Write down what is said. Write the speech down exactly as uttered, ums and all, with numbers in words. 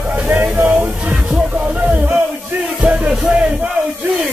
Alleen O G. Sok alleen O G. Ben de same O G.